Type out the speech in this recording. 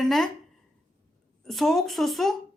Soğuk sosu.